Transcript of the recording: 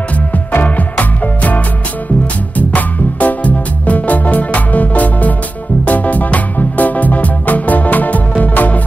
(no speech)